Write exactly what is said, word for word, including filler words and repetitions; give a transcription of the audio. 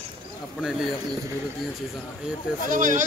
اپنے لئی اپنی ضرورت دیاں چیزاں۔ ایہہ تے فروٹ۔